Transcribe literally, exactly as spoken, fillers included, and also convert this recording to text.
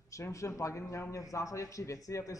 Všechno ten plugin měl umět v zásadě tři věci, a to je.